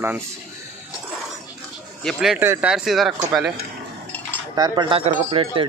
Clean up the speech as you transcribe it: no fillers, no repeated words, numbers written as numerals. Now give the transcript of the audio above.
Dance. ये plate tyre सीधा रखो पहले, टायर पलटा कर प्लेट।